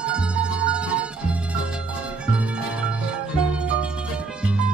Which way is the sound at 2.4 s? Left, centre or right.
Right.